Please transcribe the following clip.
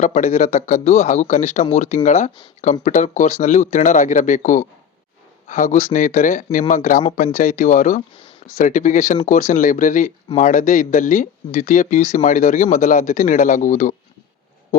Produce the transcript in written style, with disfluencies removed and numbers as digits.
ಪಡೆದಿರತಕ್ಕದ್ದು ಹಾಗೂ ಕನಿಷ್ಠ 3 ತಿಂಗಳ ಕಂಪ್ಯೂಟರ್ ಕೋರ್ಸ್ನಲ್ಲಿ ಉತ್ತೀರ್ಣರಾಗಿರಬೇಕು. ಹಾಗೂ ಸ್ನೇಹಿತರೆ, ನಿಮ್ಮ ಗ್ರಾಮ ಪಂಚಾಯಿತಿವಾರು certification course in library ಮಾಡದೇ ಇದ್ದಲ್ಲಿ ದ್ವಿತೀಯ ಪಿಯುಸಿ ಮಾಡಿದವರಿಗೆ ಮೊದಲ ಆದ್ಯತೆ ನೀಡಲಾಗುವುದು.